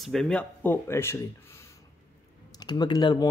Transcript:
720. كما قلنا.